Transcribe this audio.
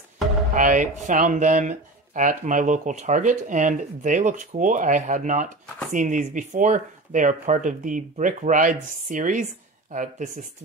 I found them at my local Target and they looked cool. I had not seen these before. They are part of the Brick Rides series. This is